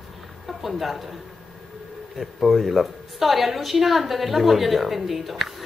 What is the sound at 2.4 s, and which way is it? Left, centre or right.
A woman's voice, centre.